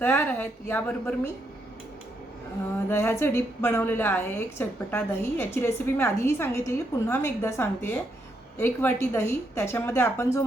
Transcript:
तयार आहेत. याबरोबर मी दह्याचं डीप बनवलेलं आहे, एक चटपटा दही. याची रेसिपी मी आधीही सांगितलेली, पुन्हा मी एकदा सांगते. एक वाटी दही, त्याच्यामध्ये आपण जो